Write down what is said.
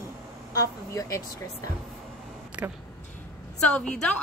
Off of your extra stuff. Go. So if you don't